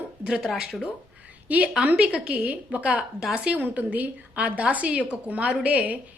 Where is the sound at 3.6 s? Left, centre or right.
Right.